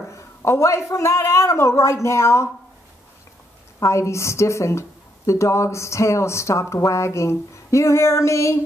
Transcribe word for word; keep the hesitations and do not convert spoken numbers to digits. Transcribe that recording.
Away from that animal right now!" Ivy stiffened. The dog's tail stopped wagging. "You hear me?"